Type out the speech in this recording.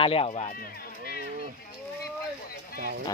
แล้วบาดนี้